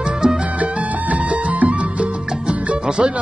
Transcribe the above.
No soy la